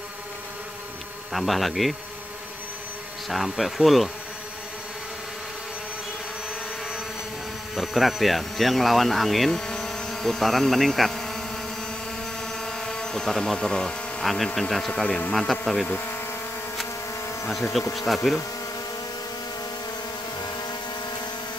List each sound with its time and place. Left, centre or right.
1.3 s speech: centre
3.5 s speech: centre
7.7 s speech: centre
9.6 s a sound: centre
12.5 s a sound: centre
14.2 s speech: centre
15.0 s speech: centre
17.9 s speech: centre